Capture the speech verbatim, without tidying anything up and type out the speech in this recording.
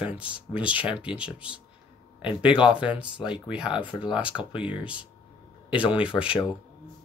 Wins championships. And big offense, like we have for the last couple of years, is only for show.